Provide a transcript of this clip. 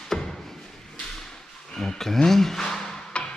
Ok.